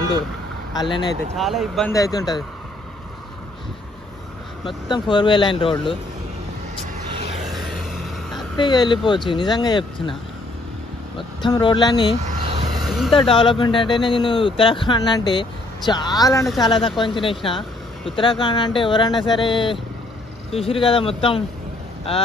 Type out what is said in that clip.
ముందు అలానే అయితే చాలా ఇబ్బంది అవుతుంటుంది. మొత్తం 4-వే లైన్ రోడ్లు, హ్యాపీగా వెళ్ళిపోవచ్చు. నిజంగా చెప్తున్నా, మొత్తం రోడ్లన్నీ ఎంత డెవలప్మెంట్ అంటే నేను ఉత్తరాఖండ్ అంటే చాలా అంటే చాలా తక్కువ అంచనా వేసిన. ఉత్తరాఖండ్ అంటే ఎవరైనా సరే చూసిరు కదా మొత్తం.